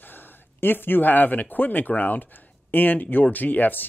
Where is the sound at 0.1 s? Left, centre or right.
Left.